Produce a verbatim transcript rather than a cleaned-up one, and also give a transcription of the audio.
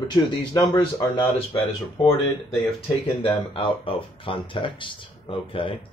Number two, these numbers are not as bad as reported. They have taken them out of context. Okay.